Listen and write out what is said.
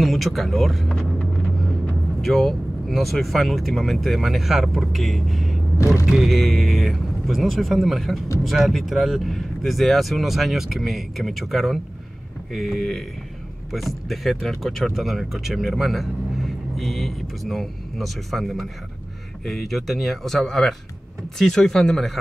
Mucho calor. Yo no soy fan últimamente de manejar porque pues no soy fan de manejar. O sea, literal, desde hace unos años que me chocaron, pues dejé de tener coche, ahorita ando en el coche de mi hermana y pues no soy fan de manejar. Yo tenía, o sea, a ver, sí soy fan de manejar.